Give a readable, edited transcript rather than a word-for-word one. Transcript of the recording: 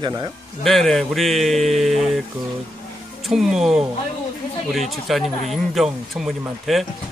되나요? 네네, 우리 그 총무 우리 집사님 우리 임병 총무님한테.